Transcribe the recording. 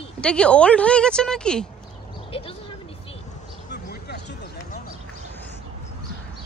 এটা কি ওল্ড হয়ে গেছে নাকি? It doesn't have any feet.